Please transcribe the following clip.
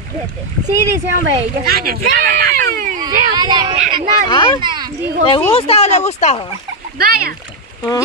Sí, dice hombre. ¿Ah? ¿Le gusta o le gustaba? Vaya.